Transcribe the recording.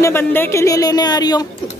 बंदे के लिए लेने आ रही हो?